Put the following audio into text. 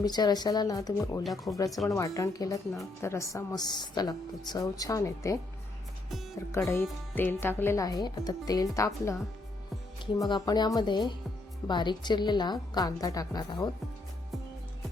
कोळंबीच्या रशाला ना तुम्ही ओल्या खोबऱ्याचं पण वाटण केलं ना तर रस्सा मस्त लागतो, चव छान येते. तर कढईत तेल टाकलेलं आहे. आता तेल तापलं की मग आपण यामध्ये बारीक चिरलेला कांदा टाकणार आहोत.